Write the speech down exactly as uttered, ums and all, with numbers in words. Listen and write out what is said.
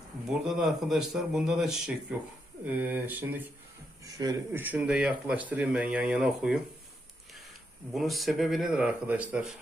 Burada da arkadaşlar bunda da çiçek yok. Ee, şimdi şöyle üçünü de yaklaştırayım ben, yan yana koyayım. Bunun sebebi nedir arkadaşlar?